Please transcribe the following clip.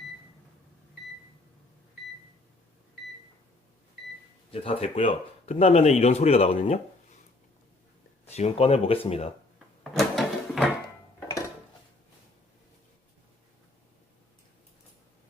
이제 다 됐고요. 끝나면은 이런 소리가 나거든요. 지금 꺼내 보겠습니다.